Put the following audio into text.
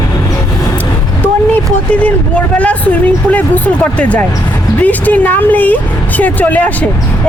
তন্নি প্রতিদিন ভোরবেলা সুইমিং পুলে গোসল করতে যায়, বৃষ্টি নামলেই সে চলে আসে।